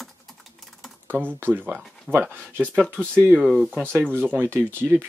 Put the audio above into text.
Comme vous pouvez le voir. Voilà, j'espère que tous ces conseils vous auront été utiles. Et puis